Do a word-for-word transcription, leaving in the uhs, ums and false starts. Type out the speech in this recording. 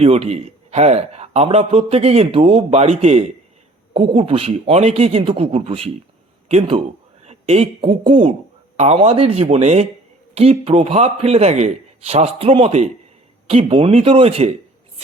ভিডিওটি। হ্যাঁ, আমরা প্রত্যেকে কিন্তু বাড়িতে কুকুর পুষি, অনেকেই কিন্তু কুকুর পুষি, কিন্তু এই কুকুর আমাদের জীবনে কি প্রভাব ফেলে থাকে, শাস্ত্রমতে কি বর্ণিত রয়েছে।